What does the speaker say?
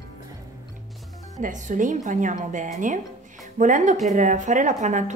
Adesso le impaniamo bene. Volendo, per fare la panatura